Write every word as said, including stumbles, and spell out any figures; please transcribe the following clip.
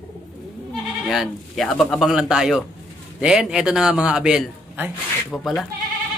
Yan. Kaya abang-abang lang tayo. Then, eto na nga mga Abel. Ay, eto pa pala.